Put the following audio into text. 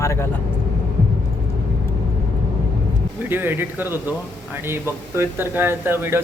मार्गाला. Video edit करत होतो आणि बघतोय तर काय, तर व्हिडिओ.